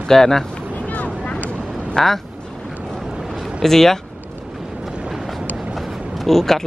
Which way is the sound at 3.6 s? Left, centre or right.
Centre.